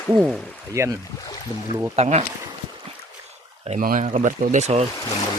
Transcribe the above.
Ayan. Lumulutang nga. Ay mga kabartudes, oh.